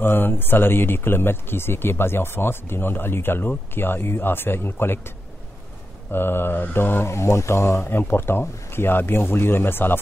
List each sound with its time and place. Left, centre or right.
0.0 s speech: left
6.1 s speech: left
7.1 s mantra: left
7.8 s speech: left